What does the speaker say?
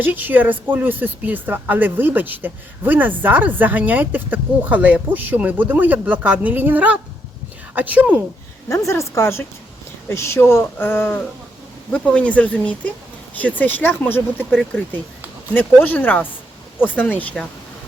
Кажіть, що я розколюю суспільство, але вибачте, ви нас зараз заганяєте в таку халепу, що ми будемо як блокадний Ленінград. А чому? Нам зараз кажуть, що ви повинні зрозуміти, що цей шлях може бути перекритий. Не кожен раз основний шлях.